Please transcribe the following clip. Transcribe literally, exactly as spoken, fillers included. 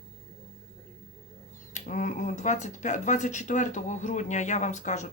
М, двадцять п'ятого, двадцять четвертого грудня я вам скажу.